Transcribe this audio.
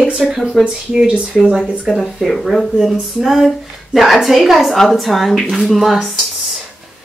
Circumference here just feels like it's gonna fit real good and snug. Now I tell you guys all the time, you must